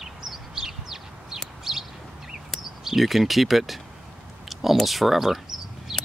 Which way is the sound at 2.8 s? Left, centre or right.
Centre.